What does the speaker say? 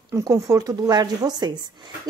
No conforto do lar de vocês.